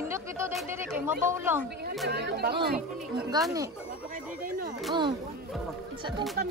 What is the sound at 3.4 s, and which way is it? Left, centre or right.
Speech, centre.